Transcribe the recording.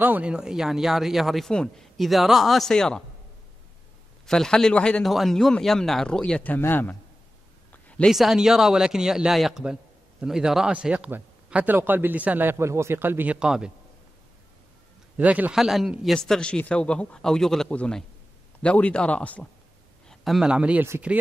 إنه يعني يعرفون إذا رأى سيرى، فالحل الوحيد عنده أن يمنع الرؤية تماما، ليس أن يرى ولكن لا يقبل، لأنه إذا رأى سيقبل، حتى لو قال باللسان لا يقبل هو في قلبه قابل. لذلك الحل أن يستغشي ثوبه أو يغلق أذنيه، لا أريد أرى أصلا. أما العملية الفكرية.